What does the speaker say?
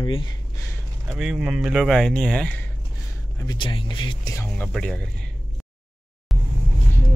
अभी मम्मी लोग आए नहीं है, अभी जाएंगे फिर दिखाऊंगा बढ़िया करके।